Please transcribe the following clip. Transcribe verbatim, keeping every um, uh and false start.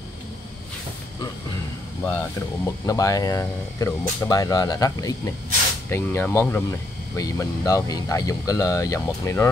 Và cái độ mực nó bay, cái độ mực nó bay ra là rất là ít này trên món rum này, vì mình đang hiện tại dùng cái lời dòng mực này nó.